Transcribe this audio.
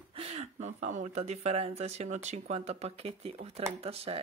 Non fa molta differenza se siano 50 pacchetti o 36.